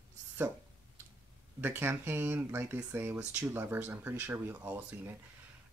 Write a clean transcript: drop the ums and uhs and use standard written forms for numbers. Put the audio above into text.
So, the campaign, like they say, was Two Lovers. I'm pretty sure we've all seen it.